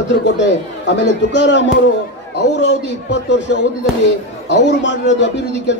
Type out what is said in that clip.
ಭದ್ರಕೋಟೆ. ಆಮೇಲೆ ತುಕಾರಾಮ್ ಅವರು ಅವರ ಅವಧಿ 20 ವರ್ಷ ಅವಧಿಯಲ್ಲಿ ಅವರು ಮಾಡಿರೋದು ಅಭಿವೃದ್ಧಿ ಕೆಲಸ.